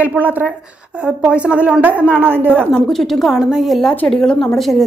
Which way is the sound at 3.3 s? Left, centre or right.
Centre.